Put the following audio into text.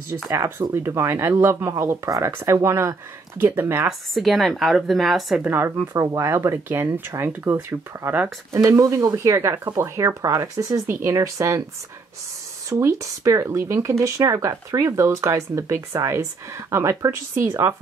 Just absolutely divine. I love Mahalo products. I want to get the masks again. I'm out of the masks. I've been out of them for a while, but again, trying to go through products. And then moving over here, I got a couple hair products. This is the Innersense Sweet Spirit Leave-In Conditioner. I've got three of those guys in the big size. I purchased these off